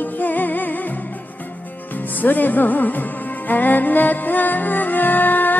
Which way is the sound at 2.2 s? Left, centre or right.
Left.